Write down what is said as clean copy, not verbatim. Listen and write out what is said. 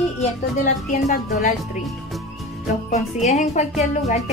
Y esto es de la tienda Dollar Tree. Los consigues en cualquier lugar.